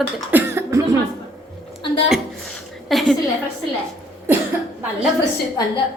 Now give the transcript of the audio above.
എന്താ? ഫ്രഷ് അല്ലേ? നല്ല ഫ്രഷ്, നല്ല.